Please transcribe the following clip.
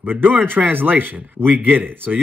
But during translation, we get it. So